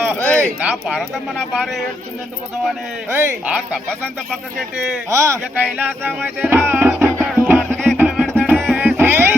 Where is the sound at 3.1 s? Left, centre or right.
Right.